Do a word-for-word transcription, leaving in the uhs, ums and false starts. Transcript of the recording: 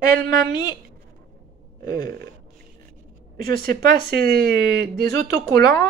Elle m'a mis, euh, je sais pas, c'est des autocollants.